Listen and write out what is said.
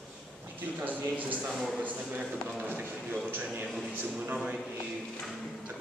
I kilka zdjęć ze stanu obecnego, jak wygląda w tej chwili otoczenie ulicy Młynowej i tego.